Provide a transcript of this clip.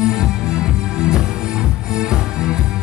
(no speech)